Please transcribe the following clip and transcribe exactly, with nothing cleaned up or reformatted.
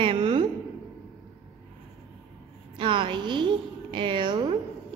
M I L.